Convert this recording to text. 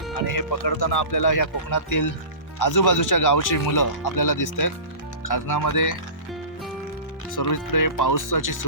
आणि हे पकडताना आपल्याला ह्या कोकणातील आजूबाजूच्या गावची मुलं आपल्याला दिसत आहेत. खाजनामध्ये सर्वीकडे पावसाची.